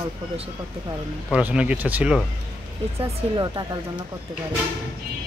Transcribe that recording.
অল্প বেশি করতে পারিনি। পড়াশোনার কি ইচ্ছা ছিল? ইচ্ছা ছিল, টাকার জন্য করতে পারিনি।